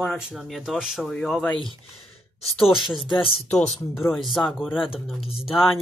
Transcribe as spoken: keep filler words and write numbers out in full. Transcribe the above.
Konačno mi je došao i ovaj sto šezdeset osmi broj Zago redovnog izdanja.